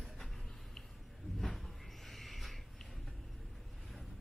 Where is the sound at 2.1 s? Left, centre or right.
Centre.